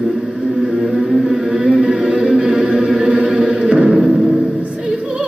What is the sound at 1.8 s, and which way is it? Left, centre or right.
Music, right.